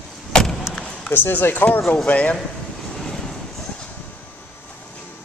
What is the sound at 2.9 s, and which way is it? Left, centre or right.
Train, centre.